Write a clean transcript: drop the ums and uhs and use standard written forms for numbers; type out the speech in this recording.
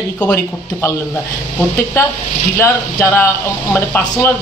Recovery করতে পারলেন না। প্রত্যেকটা ডিলার যারা মানে পার্সোনাল।